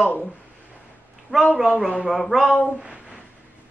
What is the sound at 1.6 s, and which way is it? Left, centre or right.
Speech, centre.